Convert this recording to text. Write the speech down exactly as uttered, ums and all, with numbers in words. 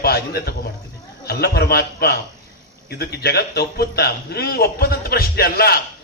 ನಿನ್ನ ತಪ್ಪು ಮಾಡ್ತೀನಿ. ಅಲ್ಲ ಪರಮಾತ್ಮ, ಇದಕ್ಕೆ ಜಗತ್ತು ಒಪ್ಪುತ್ತಾ? ಹ್ಮ್, ಒಪ್ಪದಂತ ಪ್ರಶ್ನೆ ಅಲ್ಲ.